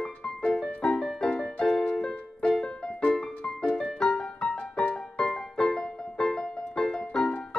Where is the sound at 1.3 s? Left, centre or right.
Left.